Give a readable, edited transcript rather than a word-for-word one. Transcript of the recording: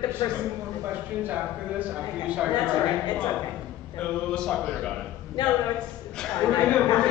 The person. Any more questions after this, after you start? That's all right, it's okay. Let's talk later about it. No, it's fine. We're gonna